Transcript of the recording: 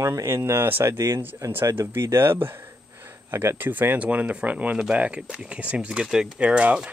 Warm inside the VDub. I got two fans, one in the front and one in the back. It seems to get the air out.